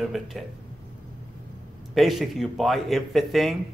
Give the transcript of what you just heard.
Basically, you buy everything.